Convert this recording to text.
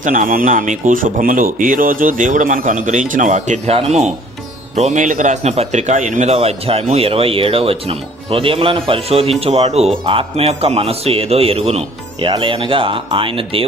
నామమున మీకు శుభములు. ఈరోజు దేవుడు మనకు అనుగ్రహించిన వాక్య ధ్యానము రోమీయులకు రాసిన పత్రిక 8వ అధ్యాయము 27వ వచనము. హృదయములను పరిశోధించువాడు ఆత్మ యొక్క మనస్సు ఏదో ఎరుగును, ఏలయనగా ఆయన.